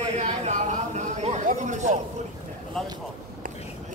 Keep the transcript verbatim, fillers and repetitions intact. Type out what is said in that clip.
Eleven twelve. Eleven twelve.